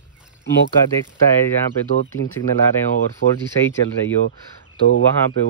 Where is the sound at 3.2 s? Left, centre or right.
Left.